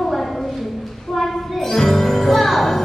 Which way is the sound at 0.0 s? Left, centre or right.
Centre.